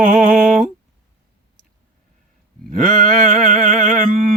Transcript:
내.